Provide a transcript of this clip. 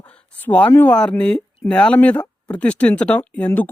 స్వామివారిని నేల మీద ప్రతిష్ఠించటం ఎందుకు?